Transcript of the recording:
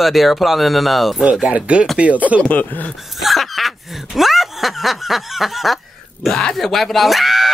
Adara, put all in the nose. Look, got a good feel too. Look, I just wipe it all.